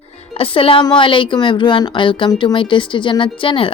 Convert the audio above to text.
আসসালামু আলাইকুম everyone, welcome to my tasty Jannat channel.